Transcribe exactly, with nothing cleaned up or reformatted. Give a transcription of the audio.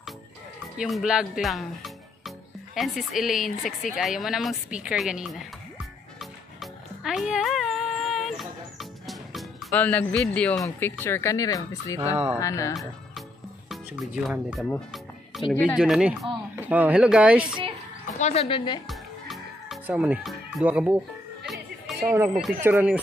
Yung vlog lang. And Sis Elaine, sexy kayo. Mo namang speaker ganina. Ayan! Well, nag-video, mag-picture ka ni rin, mapislito. Oh, okay, Ana. Okay. So, videohan dito mo. So, nag-video na ni. Oh. Oh, hello guys. Ako sa bebe. Sa mo ni? Duha ka buok. Sa nag picture ni.